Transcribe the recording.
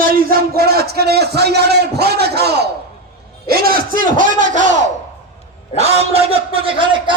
করে আজকের এসআইআর এর ভয় দেখাও, এনআরসির ভয় দেখাও। রাম রাজত্ব যেখানে।